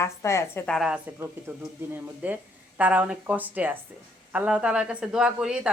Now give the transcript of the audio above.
রাস্তায় আছে তারা আছে প্রকৃত দুর্দিনের মধ্যে, তারা অনেক কষ্টে আছে। আল্লাহ তাআলার কাছে দোয়া করি।